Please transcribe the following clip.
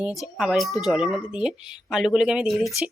নিয়েছি। আবার একটু জলের মধ্যে দিয়ে আলুগুলোকে আমি দিয়ে দিচ্ছি।